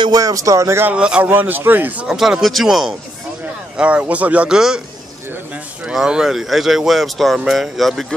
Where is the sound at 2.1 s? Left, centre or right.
Centre.